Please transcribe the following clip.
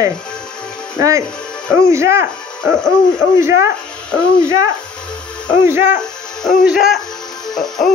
Right, who's that? Who's that? Who's that? Who's that? Who's that?